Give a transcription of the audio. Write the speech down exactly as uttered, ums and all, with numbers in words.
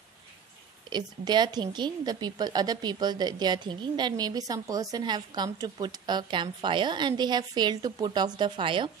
Is they are thinking, the people, other people, they are thinking that maybe some person have come to put a campfire and they have failed to put off the fire.